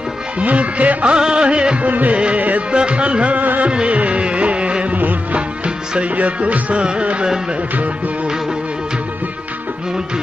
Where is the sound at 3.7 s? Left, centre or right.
Right.